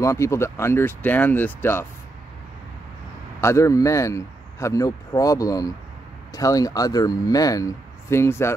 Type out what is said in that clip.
Want people to understand this stuff. Other men have no problem telling other men things that